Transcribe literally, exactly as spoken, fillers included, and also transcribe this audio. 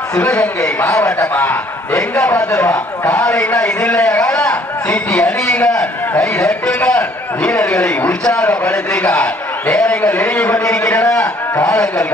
சிவகங்கை மாவட்டமா? எங்க பாத்துருவா? காலைன்னா இது இல்லையா? காலா சீட்டி அடியுங்க, கை தட்டுங்க, வீரர்களை உற்சாகப்படுத்துங்க. நேரங்கள் நெருங்கி கொண்டிருக்கின்றன, காலங்கள்.